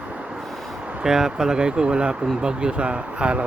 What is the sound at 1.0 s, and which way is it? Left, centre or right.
Speech, centre.